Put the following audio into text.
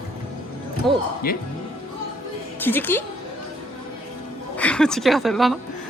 오! 예? 뒤집기? 그 집게가 될라나?